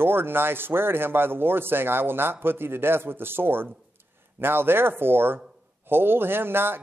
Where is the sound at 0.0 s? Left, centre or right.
Right.